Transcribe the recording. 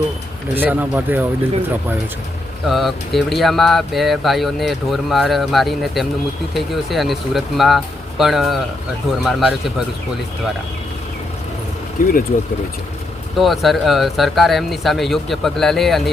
એટલે શાના માટે આવેદનપત્ર અપાયો છે? કેવડિયામાં બે ભાઈઓને ઢોરમાર મારીને તેમનું મૃત્યુ થઈ ગયું છે અને સુરતમાં પણ ઢોરમાર માર્યો છે ભરૂચ પોલીસ દ્વારા. કેવી રજૂઆત કરવી છે? તો સરકાર એમની સામે યોગ્ય પગલાં લે અને.